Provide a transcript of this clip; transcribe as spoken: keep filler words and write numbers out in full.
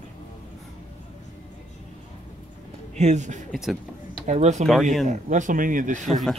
His It's a at WrestleMania Guardian. At WrestleMania this year, he